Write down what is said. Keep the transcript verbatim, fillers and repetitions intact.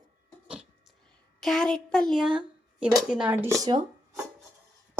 Carrot ಪಲ್ಯ ಇವತ್ತಿನ dish.